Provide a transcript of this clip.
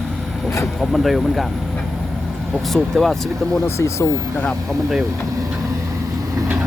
6 สูบ common rail เหมือนกัน 6 สูบแต่ว่าสวิตช์โมนั้น4สูบนะครับ common rail.